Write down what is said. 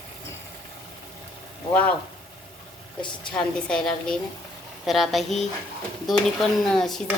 Wow, कशी छान दिसायला लागली ना. तर आता ही दोन्ही पण शिजत.